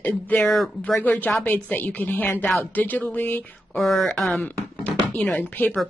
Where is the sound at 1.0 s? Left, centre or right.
Left.